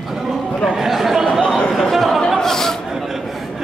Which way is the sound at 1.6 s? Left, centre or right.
Centre.